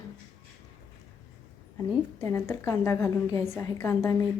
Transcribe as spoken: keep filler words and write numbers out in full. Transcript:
आणि त्यानंतर कांदा घालून घ्यायचा आहे. कांदा मी.